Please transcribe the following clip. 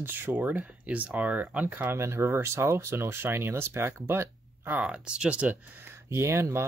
Sword is our uncommon reverse holo, so no shiny in this pack, but it's just a Yanma